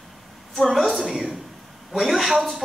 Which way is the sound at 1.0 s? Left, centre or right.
Centre.